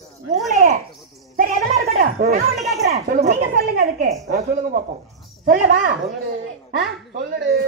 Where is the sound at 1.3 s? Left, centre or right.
Right.